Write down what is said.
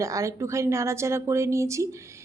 আর একটুখানি নাড়াচাড়া করে নিয়েছি।